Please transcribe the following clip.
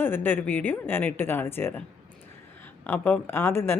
ഇതിന്റെ ഒരു വീഡിയോ ഞാൻ ഇട്ട് കാണിച്ചു തരാം. അപ്പം ആദ്യം തന്നെ